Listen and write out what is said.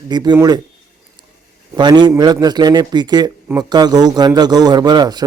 डीपीमुळे पाणी मिळत नसल्याने पिके मक्का, गहू, कांदा, गहू, हरभरा.